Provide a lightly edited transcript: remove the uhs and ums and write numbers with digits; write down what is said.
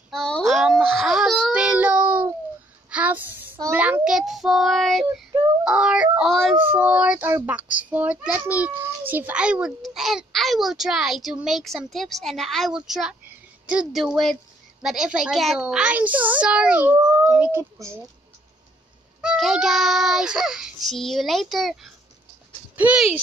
Half pillow, half blanket fort, or all fort, or box fort. Let me see if I would, and I will try to make some tips, and I will try to do it. But if I can't, I'm sorry. Can you keep quiet? Okay, guys. See you later. Peace.